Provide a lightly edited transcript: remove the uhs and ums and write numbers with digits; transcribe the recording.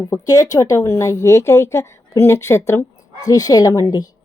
ఒకే చోట ఉన్న ఏకైక పుణ్యక్షేత్రం శ్రీశైలం అండి.